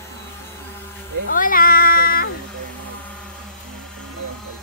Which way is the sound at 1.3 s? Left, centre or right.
Left.